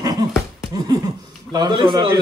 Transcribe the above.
I'm so lucky.